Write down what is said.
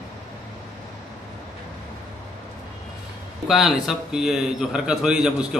चुका है नहीं सब कि ये जो हरकत हो रही है, जब उसके।